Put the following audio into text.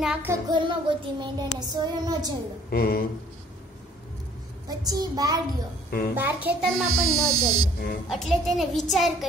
આખા ઘરમાં ગોતી માંડ્યો અને સોયો ન જડ્યો. પછી બહાર ગયો, બહાર ખેતરમાં પણ ન જડ્યો. એટલે તેને વિચાર.